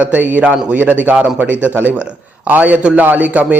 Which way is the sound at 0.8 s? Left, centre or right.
Right.